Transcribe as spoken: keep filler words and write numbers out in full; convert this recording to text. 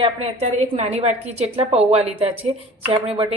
આપણે અત્યારે એક નાની વાટકી જેટલા પૌવા લીધા છે, જે આપણે બટે.